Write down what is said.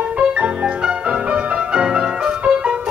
(no speech)